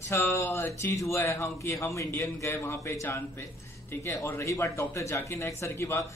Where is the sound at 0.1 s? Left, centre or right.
Left.